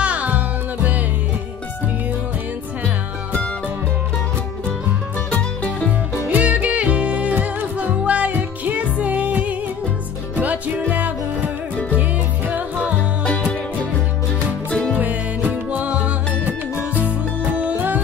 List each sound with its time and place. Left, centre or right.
0.0 s music: right
5.3 s music: left
6.3 s music: right
13.2 s music: centre
14.7 s music: left
15.0 s music: right
17.6 s music: right